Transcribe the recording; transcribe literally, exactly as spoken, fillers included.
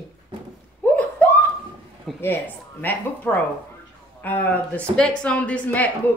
Yes, MacBook Pro. Uh, the specs on this MacBook.